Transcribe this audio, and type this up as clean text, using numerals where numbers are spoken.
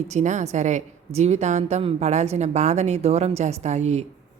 ఇచ్చినా సరే జీవితాంతం పడాల్సిన బాధని దూరం చేస్తాయి.